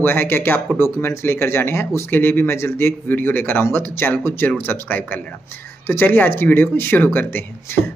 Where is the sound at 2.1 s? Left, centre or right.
Left.